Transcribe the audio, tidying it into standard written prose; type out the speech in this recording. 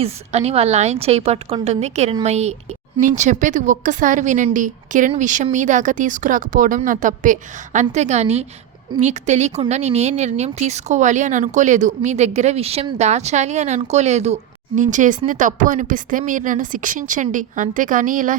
అని వాళ్ళ ఆయన చేయి పట్టుకుంటుంది కిరణ్మయి. నేను చెప్పేది ఒక్కసారి వినండి. కిరణ్ విషయం మీ దాకా తీసుకురాకపోవడం నా తప్పే. అంతేగాని మీకు తెలియకుండా నేను ఏ నిర్ణయం తీసుకోవాలి అని అనుకోలేదు. మీ దగ్గర విషయం దాచాలి అని అనుకోలేదు. నేను చేసింది తప్పు అనిపిస్తే మీరు నన్ను శిక్షించండి. అంతేగాని ఇలా.